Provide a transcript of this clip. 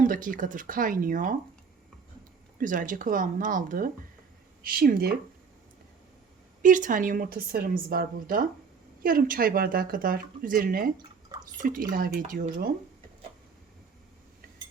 Dakikadır kaynıyor. Güzelce kıvamını aldı. Şimdi bir tane yumurta sarımız var burada. Yarım çay bardağı kadar üzerine süt ilave ediyorum.